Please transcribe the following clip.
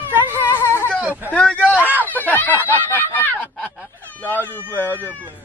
Here we go. Here we go. No, I'm just playing. I'm just playing.